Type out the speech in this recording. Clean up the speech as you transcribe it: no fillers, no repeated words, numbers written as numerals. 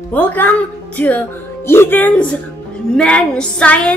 Welcome to Ethan's Science.